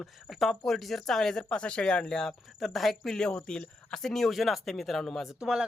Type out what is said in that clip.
Top quality जर चांगल्या जर 5-6 शेळ्या आणल्या तर 10 एक पिल्ले होतील, असं नियोजन असते मित्रांनो माझं. तुम्हाला.